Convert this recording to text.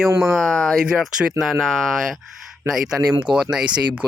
Yung mga Aviarch Sweet na itanim ko at na-save ko.